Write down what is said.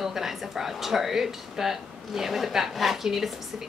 Organizer for our tote, but yeah, with a backpack you need a specific